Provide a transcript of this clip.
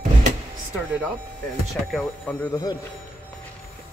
Start it up and check out under the hood.